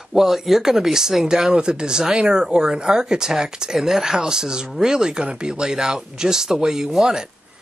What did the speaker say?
Well, you're going to be sitting down with a designer or an architect, and that house is really going to be laid out just the way you want it.